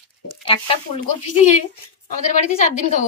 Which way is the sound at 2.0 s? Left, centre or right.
Left.